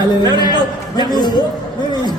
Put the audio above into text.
เลย เร็วๆ ไม่มีไม่มี